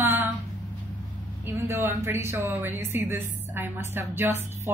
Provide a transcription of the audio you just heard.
Even though I'm pretty sure when you see this, I must have just